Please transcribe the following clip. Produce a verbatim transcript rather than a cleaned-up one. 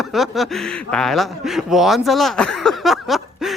ตายละหวอนซะละ